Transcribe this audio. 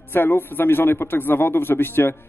Celów zamierzonych podczas zawodów, żebyście